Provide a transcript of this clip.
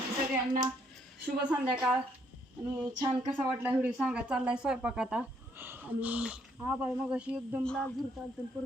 सगळ्यांना शुभ संध्याकाळ. आणि छान कसा वाटला व्हिडिओ सांगा. चाललाय स्वयंपाक आता. आणि आबाळ मग अशी एकदम लाल झुर चालतं. परत.